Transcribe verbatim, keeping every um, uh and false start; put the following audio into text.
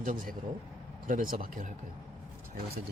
검정색으로. 그러면서 마킹을 할 거예요. 자, 여기서 이제.